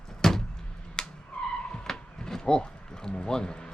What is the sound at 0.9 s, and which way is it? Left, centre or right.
Skidding, left.